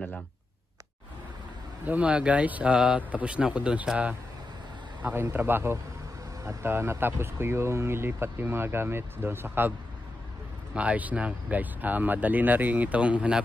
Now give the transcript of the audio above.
Na lang. Hello mga guys, tapos na ako doon sa aking trabaho at natapos ko yung ilipat yung mga gamit doon sa cab. Maayos na guys. Madali na rin itong hanap.